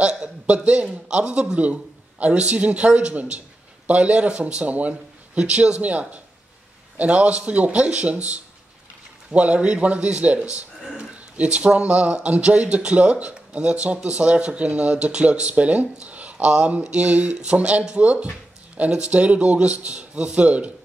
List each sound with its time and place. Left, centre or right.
0.0 s speech: right